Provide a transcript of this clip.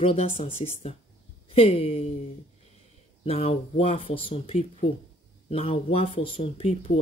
Brothers and sisters, hey, na wa for some people, na wa for some people.